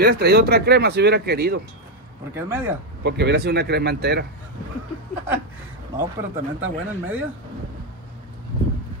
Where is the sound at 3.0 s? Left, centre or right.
Right.